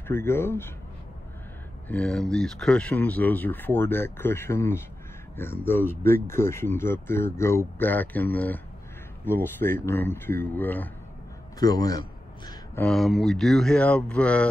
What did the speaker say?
Goes. And these cushions, those are foredeck cushions, and those big cushions up there go back in the little stateroom to fill in. We do have